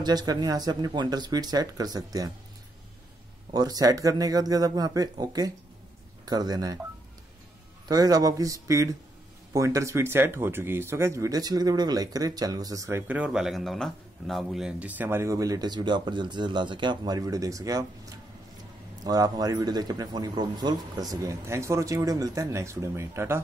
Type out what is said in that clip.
Adjust करनी है, यहाँ से अपनी pointer speed set कर सकते हैं। और सेट करने के बाद आपको यहाँ पे ओके कर देना है। तो गाइस अब आपकी speed pointer speed set हो चुकी है। So guys video अच्छी लगी तो वीडियो को लाइक करें, चैनल को सब्सक्राइब करें और बेल आइकन दबाना ना भूलें, जिससे हमारी कोई भी लेटेस्ट वीडियो आप पर जल्द से जल्द आ सके, आप हमारी वीडियो देख सके आप और आप हमारी वीडियो देख के अपने फोन की प्रॉब्लम सोल्व कर सकें। Thanks for watching video, मिलते हैं नेक्स्ट वीडियो में। टाटा।